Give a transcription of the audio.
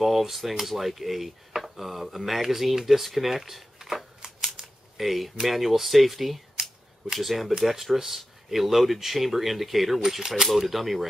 Involves things like a magazine disconnect, a manual safety, which is ambidextrous, a loaded chamber indicator, which if I load a dummy round,